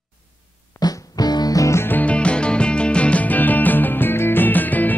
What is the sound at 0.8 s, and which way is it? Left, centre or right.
Music, left.